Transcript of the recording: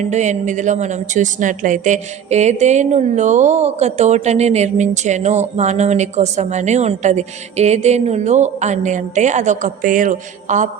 2:8లో మనం చూసినట్లయితే ఏదెనులో ఒక తోటని నిర్మించాను మానవుని కోసమని ఉంటుంది. ఏదెనులో అని అంటే అదొక పేరు. ఆ.